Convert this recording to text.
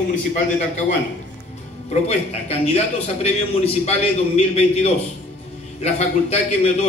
Municipal de Talcahuano. Propuesta, candidatos a premios municipales 2022. La facultad que me otorga.